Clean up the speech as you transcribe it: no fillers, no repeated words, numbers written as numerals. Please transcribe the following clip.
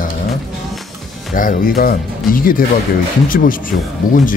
야, 여기가 이게 대박이에요. 김치 보십시오. 묵은지.